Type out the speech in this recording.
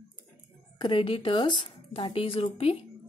Creditors, that is rupee.